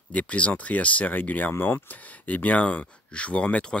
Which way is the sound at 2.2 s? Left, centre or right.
Left.